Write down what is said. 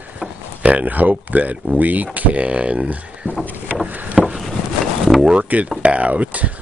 and hope that we can work it out.